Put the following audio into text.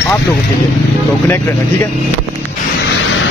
आप लोगों के लिए, तो कनेक्ट रहना, ठीक है।